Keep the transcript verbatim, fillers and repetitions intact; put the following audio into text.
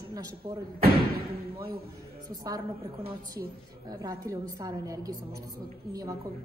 Naše porodice, njegovu i moju, smo stvarno preko noći vratili onu staru energiju, samo što smo mi ovako.